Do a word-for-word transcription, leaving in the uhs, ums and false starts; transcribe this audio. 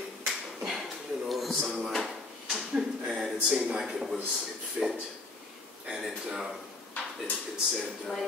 You know, sunlight, and it seemed like it was, it fit, and it, um, it, it said. Uh,